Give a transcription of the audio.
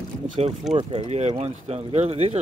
So 4 crabs. Yeah, one stone. These are.